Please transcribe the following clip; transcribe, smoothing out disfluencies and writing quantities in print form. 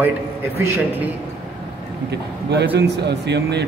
Quite efficiently. Okay, गोव्यातून CM ने.